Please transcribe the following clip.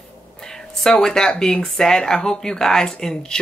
So with that being said, I hope you guys enjoy.